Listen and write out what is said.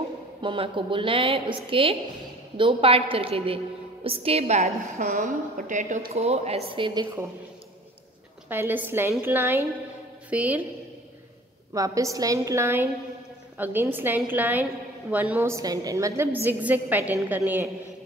मम्मा को बोलना है उसके दो पार्ट करके दे। उसके बाद हम पोटैटो को ऐसे देखो, पहले स्लैंट लाइन, फिर वापस slant line, again slant line, one more slant line, मतलब जिगजैग पैटर्न करनी है।